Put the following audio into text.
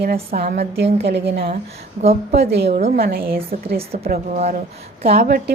సామర్థ్యం కలిగిన గొప్ప దేవుడు మన యేసుక్రీస్తు ప్రభువారు. కాబట్టి.